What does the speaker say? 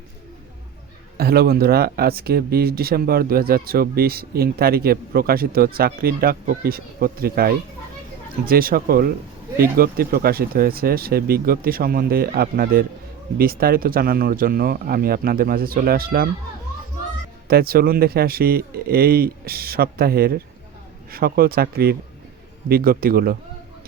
Hello বন্ধুরা, আজকে 20 December 2024 ইং তারিখে প্রকাশিত চাকরির ডাক পত্রিকায় যে সকল বিজ্ঞপ্তি প্রকাশিত হয়েছে সেই বিজ্ঞপ্তি সম্বন্ধে আপনাদের বিস্তারিত জানানোর জন্য আমি আপনাদের মাঝে চলে আসলাম। তাই চলুন দেখে আসি এই সপ্তাহের সকল চাকরির বিজ্ঞপ্তিগুলো।